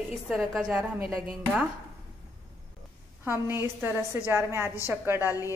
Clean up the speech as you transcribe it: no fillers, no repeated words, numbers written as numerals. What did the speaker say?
इस तरह का जार हमें लगेगा। हमने इस तरह से जार में आधी शक्कर डाल ली।